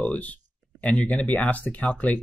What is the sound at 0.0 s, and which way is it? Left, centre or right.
Speech, left.